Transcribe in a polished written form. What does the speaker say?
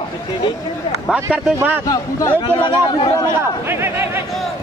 भाग करते भाग, लगा लगा।